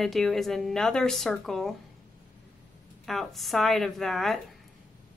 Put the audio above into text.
To do is another circle outside of that.